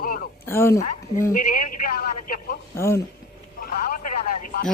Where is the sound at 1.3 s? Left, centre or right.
Left.